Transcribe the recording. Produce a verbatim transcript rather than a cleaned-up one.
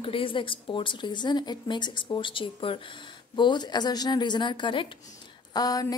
Increase the exports. Reason, it makes exports cheaper. Both assertion and reason are correct. Uh, next.